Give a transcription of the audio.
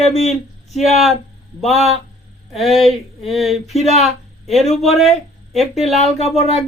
Table, chair বা এই ফিরা, এর উপরে একটি লাল কাপড় রাখবেন।